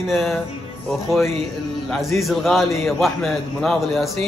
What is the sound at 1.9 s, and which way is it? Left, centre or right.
A man's voice, centre.